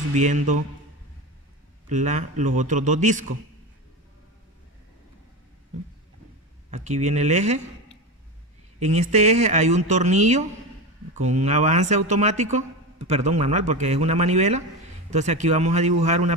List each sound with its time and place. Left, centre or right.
0.1 s speech: centre
1.9 s speech: centre
6.7 s speech: centre
8.7 s speech: centre